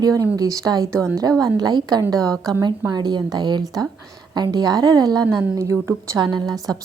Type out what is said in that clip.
Video ನಿಮ್ಗೆ ಇಷ್ಟ ಆಯಿತು ಅಂದರೆ ಒಂದು like and comment ಮಾಡಿ ಅಂತ ಹೇಳ್ತಾ, ಆ್ಯಂಡ್ ಯಾರ್ಯಾರೆಲ್ಲ ನನ್ನ ಯೂಟ್ಯೂಬ್ ಚಾನಲ್ನ.